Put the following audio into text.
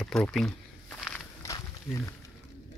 Proofing. Yan.